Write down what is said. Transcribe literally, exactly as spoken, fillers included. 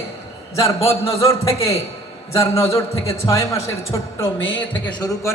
যার বদ নজর থেকে, যার নজর থেকে ছয় মাসের ছোট্ট মেয়ে থেকে শুরু করে।